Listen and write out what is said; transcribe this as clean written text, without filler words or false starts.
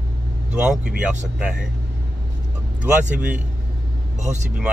दुआओं की भी आवश्यकता है। अब दुआ से भी बहुत सी बीमारी।